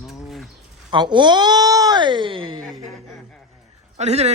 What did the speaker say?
เอา โอ้ย อันนี้จะ